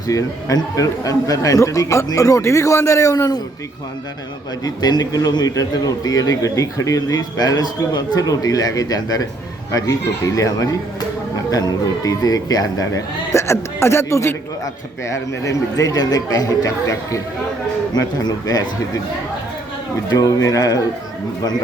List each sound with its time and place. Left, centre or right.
0.1 s a man's voice: left
4.6 s a man's voice: left
12.0 s a man's voice: left
17.9 s a man's voice: left
20.1 s a man's voice: left